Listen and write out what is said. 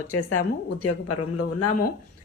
వచ్చేసాము, ఉద్యోగ పర్వంలో ఉన్నాము.